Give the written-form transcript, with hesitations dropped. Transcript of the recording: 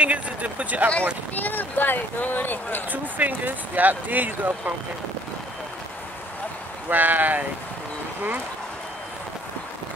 Fingers and then put your other one. Two fingers. Yep, there you go, pumpkin. Right. Mm-hmm.